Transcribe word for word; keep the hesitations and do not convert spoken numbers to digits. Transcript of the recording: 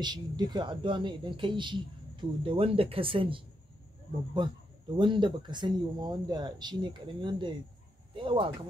Shi duka addu'a nan idan ka yi shi, to da wanda ka sani babban, da wanda baka sani ba ma, wanda shine ƙarami, wanda da yawa kamar.